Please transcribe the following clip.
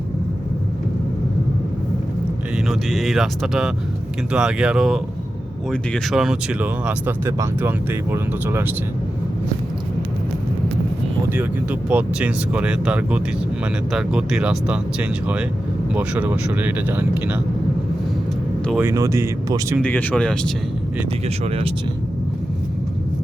এই নদী, এই রাস্তাটা কিন্তু আগে আরও ওই দিকে সরানো ছিল, আস্তে আস্তে ভাঙতে ভাঙতে এই পর্যন্ত চলে আসছে। নদীও কিন্তু পথ চেঞ্জ করে, তার গতি মানে তার গতি রাস্তা চেঞ্জ হয় বছরে বছরে, এটা জানেন কি না? তো ওই নদী পশ্চিম দিকে সরে আসছে, এইদিকে সরে আসছে।